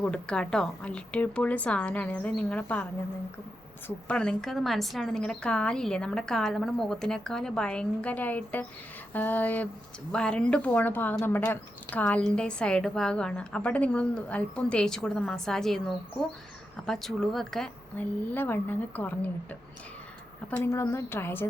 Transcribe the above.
കൊടുക്കുക കേട്ടോ. അടിപൊളി സാധനമാണ്. അത് നിങ്ങളെ പറഞ്ഞത് നിങ്ങൾക്ക് സൂപ്പറാണ്. നിങ്ങൾക്കത് മനസ്സിലാണ്. നിങ്ങളുടെ കാലില്ലേ, നമ്മുടെ കാൽ നമ്മുടെ മുഖത്തിനേക്കാൾ ഭയങ്കരമായിട്ട് വരണ്ട് പോണ ഭാഗം നമ്മുടെ കാലിന്റെ സൈഡ് ഭാഗമാണ്. അവിടെ നിങ്ങളൊന്ന് അല്പം തേച്ച് കൊടുത്ത് മസാജ് ചെയ്ത് നോക്കൂ. അപ്പോൾ ആ ചുളിവൊക്കെ നല്ല വണ്ണം കുറഞ്ഞു കിട്ടും. അപ്പോൾ നിങ്ങളൊന്ന് ട്രൈ ചെയ്ത്.